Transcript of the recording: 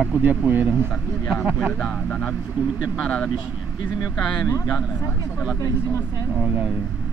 Sacudir a poeira. Sacudir a poeira da nave, ficou muito tempo parada a bichinha. 15 mil km, galera. Ela tem só. Olha aí.